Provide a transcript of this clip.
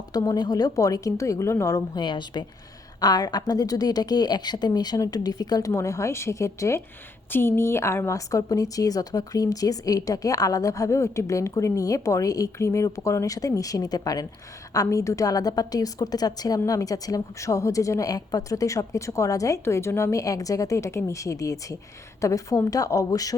মনে হলেও পরে কিন্তু এগুলো নরম হয়ে আসবে। আর আপনাদের যদি এটাকে একসাথে মেশানো একটু ডিফিকাল্ট মনে হয়, সেক্ষেত্রে চিনি আর মাস্কারপোনি চিজ অথবা ক্রিম চিজ এইটাকে আলাদাভাবেও একটু ব্লেন্ড করে নিয়ে পরে এই ক্রিমের উপকরণের সাথে মিশিয়ে নিতে পারেন। আমি দুটো আলাদা পাত্রে ইউজ করতে চাচ্ছিলাম না, আমি চাচ্ছিলাম খুব সহজে যেন এক পাত্রতেই সব কিছু করা যায়, তো এই জন্য আমি এক জায়গাতে এটাকে মিশিয়ে দিয়েছি। তবে ফোমটা অবশ্যই